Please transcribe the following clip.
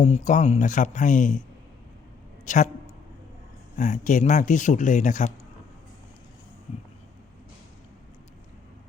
มุมกล้องนะครับให้ ชัดเจนมากที่สุดเลยนะครับ